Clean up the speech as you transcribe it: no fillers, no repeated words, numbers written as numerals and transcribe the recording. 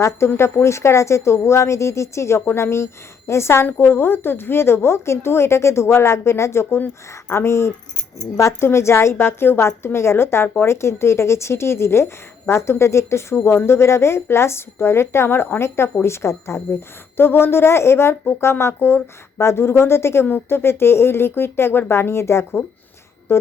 বাথরুমটা পরিষ্কার আছে, তবুও আমি দিয়ে দিচ্ছি। যখন আমি স্নান করব তো ধুয়ে দেবো, কিন্তু এটাকে ধোয়া লাগবে না। যখন আমি বাথরুমে যাই বা কেউ বাথরুমে গেল, তারপরে কিন্তু এটাকে ছিটিয়ে দিলে বাথরুমটা দিয়ে একটা সুগন্ধ বেরাবে, প্লাস টয়লেটটা আমার অনেকটা পরিষ্কার থাকবে। তো বন্ধুরা, এবার পোকামাকড় বা দুর্গন্ধ থেকে মুক্ত পেতে এই লিকুইডটা একবার বানিয়ে দেখো। তো।